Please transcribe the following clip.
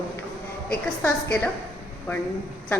एकच तास केलं पण चांगलं.